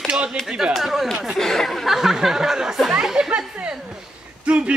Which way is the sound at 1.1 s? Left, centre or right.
Centre.